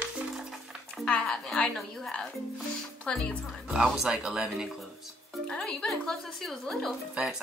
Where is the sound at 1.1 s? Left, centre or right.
Centre.